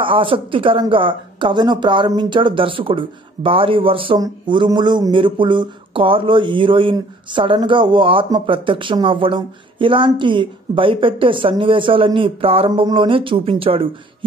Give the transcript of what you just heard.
ఆసక్తికరంగా కథను ప్రారంభించాడు దర్శకుడు. భారీ వర్షం, ఉరుములు, మెరుపులు, కారులో హీరోయిన్, సడన్ గా ఓ ఆత్మ ప్రత్యక్షం అవ్వడం, ఇలాంటి భయపెట్టే సన్నివేశాలన్నీ ప్రారంభంలోనే చూపించాడు.